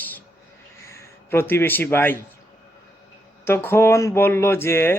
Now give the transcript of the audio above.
প্রতিবেশী ভাই। তখন বলল যে।